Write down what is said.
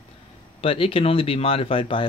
But it can only be modified by a